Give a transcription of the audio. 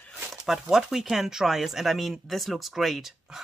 But what we can try is, and I mean, this looks great.